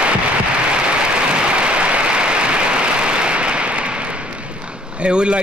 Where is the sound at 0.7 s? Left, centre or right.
Right.